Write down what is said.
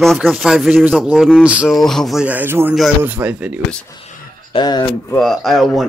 But I've got 5 videos uploading, so hopefully you guys will enjoy those 5 videos. But I want